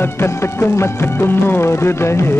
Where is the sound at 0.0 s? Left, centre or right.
Left.